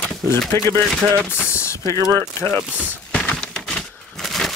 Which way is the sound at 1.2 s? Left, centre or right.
Left.